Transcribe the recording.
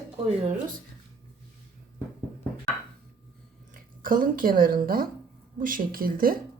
Koyuyoruz. Kalın kenarından bu şekilde.